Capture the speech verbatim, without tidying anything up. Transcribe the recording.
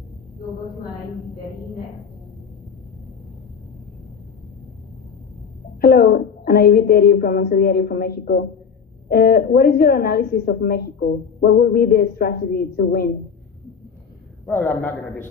We'll go to Anaí Viteri next. Hello, Anaí Viteri from Once Diario from Mexico. Uh, what is your analysis of Mexico? What will be the strategy to win? Well, I'm not gonna